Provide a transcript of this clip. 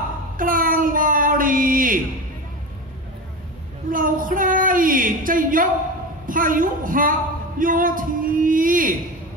กลางวารี เราใคร จะยกพายุหะโยธี